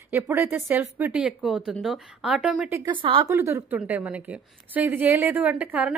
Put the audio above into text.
ఎప్పుడైతే self pity ఎక్కువ అవుతుందో ఆటోమేటిక్గా సాకులు దొరుకుతుంటాయి మనకి. సో ఇది చేయలేదు అంటే కారణం.